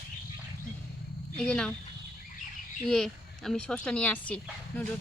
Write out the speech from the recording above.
এই যে নাও, আমি সসটা নিয়ে আসছি নুডলস।